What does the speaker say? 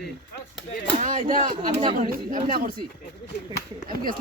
না, এটা আমি না করছি, আমি না করছি। আমি গেছি।